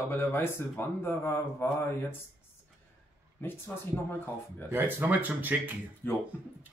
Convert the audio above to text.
Aber der Weiße Wanderer war jetzt nichts, was ich nochmal kaufen werde. Ja, jetzt nochmal zum Jackie. Jo.